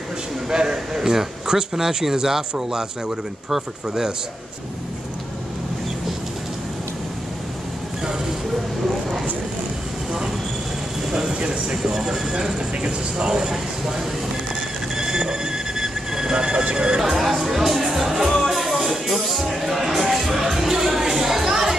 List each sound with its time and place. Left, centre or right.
0.5 s speech: centre
11.1 s speech: centre
15.0 s a sound: centre
17.0 s music: centre